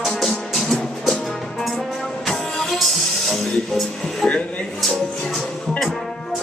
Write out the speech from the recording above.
Really?